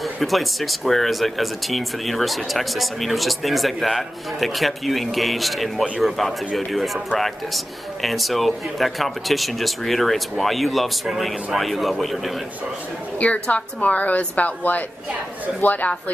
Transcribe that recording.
We played six square as a team for the University of Texas. I mean, it was just things like that that kept you engaged in what you were about to go do it for practice. And so that competition just reiterates why you love swimming and why you love what you're doing. Your talk tomorrow is about what athletes